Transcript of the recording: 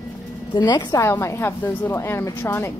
The next aisle might have those little animatronic